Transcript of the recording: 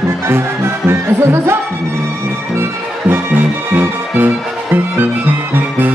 Eso, eso, eso.